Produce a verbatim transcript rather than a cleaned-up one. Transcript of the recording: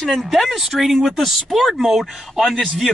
And demonstrating with the sport mode on this vehicle.